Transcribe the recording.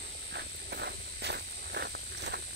(no speech)